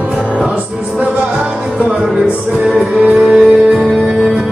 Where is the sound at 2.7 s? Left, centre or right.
Right.